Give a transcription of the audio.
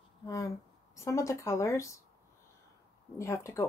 Some of the colors you have to go